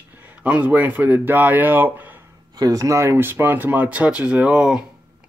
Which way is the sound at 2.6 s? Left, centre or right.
Right.